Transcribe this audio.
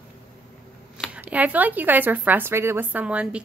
Yeah, I feel like you guys were frustrated with someone.